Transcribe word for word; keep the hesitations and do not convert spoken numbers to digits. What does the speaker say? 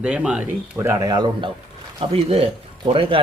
ഇതേമാതിരി ഒരു അടയാളം ഉണ്ടാവും. അപ്പോൾ ഇത് കുറേ കാലം.